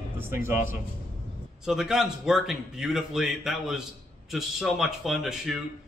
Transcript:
This thing's awesome. So the gun's working beautifully. That was just so much fun to shoot.